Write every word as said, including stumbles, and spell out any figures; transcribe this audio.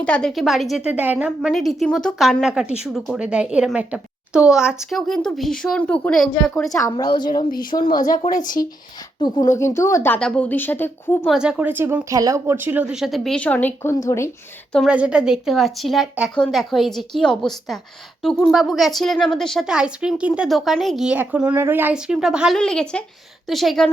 তাদেরকে বাড়ি যেতে দেয় না, মানে রীতিমতো কান্নাকাটি শুরু করে দেয় এরম একটা। তো আজকেও কিন্তু ভীষণ টুকুন এনজয় করেছে, আমরাও যেরকম ভীষণ মজা করেছি, টুকুনও কিন্তু দাদা বৌদির সাথে খুব মজা করেছে এবং খেলাও করছিল ওদের সাথে বেশ অনেকক্ষণ ধরেই, তোমরা যেটা দেখতে পাচ্ছিলে। আর এখন দেখো এই যে কি অবস্থা, টুকুনবাবু গেছিলেন আমাদের সাথে আইসক্রিম কিনতে দোকানে গিয়ে, এখন ওনার ওই আইসক্রিমটা ভালো লেগেছে, তো সেই কারণে।